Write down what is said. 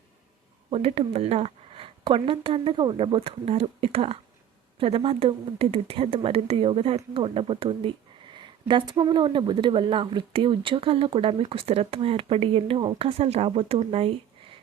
ఉండటం వలన కొండంత అండగా ఉండబోతున్నారు. ఇక ప్రథమార్థం ఉంటే ద్వితీయార్థం మరింత యోగదాయకంగా ఉండబోతుంది. దశమంలో ఉన్న బుధుడి వల్ల వృత్తి ఉద్యోగాల్లో కూడా మీకు స్థిరత్వం ఏర్పడి ఎన్నో అవకాశాలు రాబోతూ ఉన్నాయి.